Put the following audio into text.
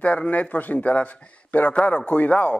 Internet, pues enterarse. Pero claro, cuidado.